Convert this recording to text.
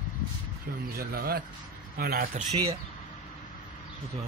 شوف المجلغات، ها العطرشية.